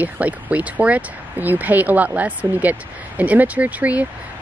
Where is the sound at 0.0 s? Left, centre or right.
Centre.